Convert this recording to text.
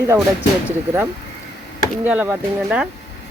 இதை உடைச்சி வச்சிருக்கிறோம். இங்கால பார்த்தீங்கன்னா.